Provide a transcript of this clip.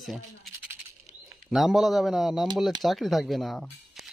নাম বলা যাবে না, নাম বললে চাকরি থাকবে না।